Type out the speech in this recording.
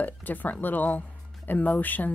Different little emotions.